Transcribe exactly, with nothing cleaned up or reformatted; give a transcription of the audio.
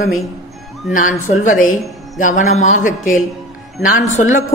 நான் சொல்வதை கவனமாக கேள். நான் சொல்ல.